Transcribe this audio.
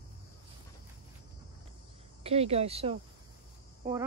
Okay guys, so what